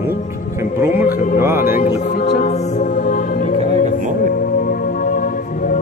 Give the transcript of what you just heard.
Hond, geen brommer, geen, ja, een enkele fietser. Kijk, mooi.